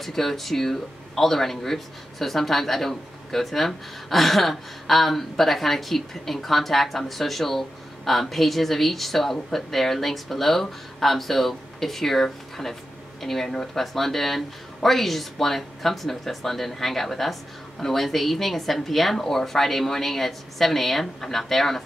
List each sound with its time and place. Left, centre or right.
0.0 s speech: centre